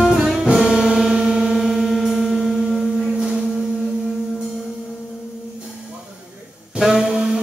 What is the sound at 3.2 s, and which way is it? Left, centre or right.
Vehicle, centre.